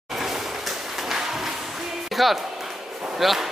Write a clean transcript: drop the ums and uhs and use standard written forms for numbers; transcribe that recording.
Richard. Ja.